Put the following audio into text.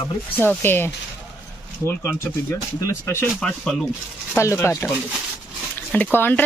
Okay. Whole concept ಇದೆ. ಇದರಲ್ಲಿ special part ಪಲ್ಲು. ಪಲ್ಲು part. ಪಲ್ಲು. అంటే కాంట్రాస్ట్.